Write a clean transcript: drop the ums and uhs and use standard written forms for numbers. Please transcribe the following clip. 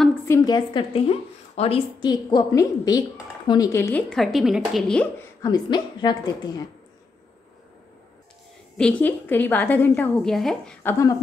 हम SIM gas करते हैं और इस केक को अपने बेक होने के लिए 30 मिनट के लिए हम इसमें रख देते हैं। देखिए करीब आधा घंटा हो गया है। अब हम अपने